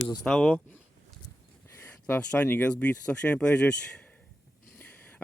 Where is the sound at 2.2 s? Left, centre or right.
Left.